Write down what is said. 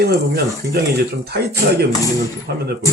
을 보면 굉장히 이제 좀 타이트하게 움직이는 화면을.